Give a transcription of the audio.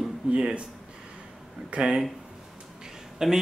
Yes. Okay. Let me.